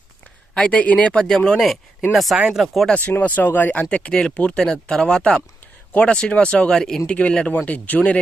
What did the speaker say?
అయితే ఈ నేపథ్యంలోనే నిన్న సాయంత్రం కోట శ్రీనివాసరావు గారి అంత్యక్రియలు పూర్తయిన తర్వాత కోట శ్రీనివాసరావు గారి ఇంటికి వెళ్ళినటువంటి జూనియర్.